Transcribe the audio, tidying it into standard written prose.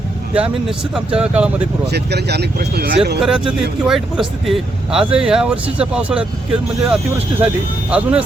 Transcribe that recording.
ते आम्ही निश्चित आमच्या काळामध्ये करू. शेतकऱ्यांचे अनेक प्रश्न. शेतकऱ्याची तर इतकी वाईट परिस्थिती आहे. आजही ह्या वर्षीच्या पावसाळ्यात इतके म्हणजे अतिवृष्टी झाली, अजूनही.